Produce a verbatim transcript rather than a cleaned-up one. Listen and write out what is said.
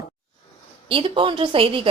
இது போன்ற செய்திகள்.